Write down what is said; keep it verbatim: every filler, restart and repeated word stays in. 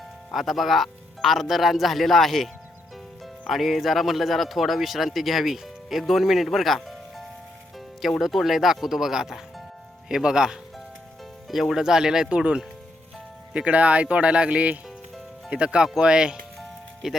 आता बघा, अर्ध रान झालेलं आहे आणि जरा म्हटलं जरा थोडा विश्रांती घ्यावी, एक दोन मिनिट बरं का. केवढं तोडलंय दाखवतो बघा आता. हे बघा, एवढं झालेलं आहे तोडून. तिकडं आई तोडायला लागली, इथं काकू आहे. इथं.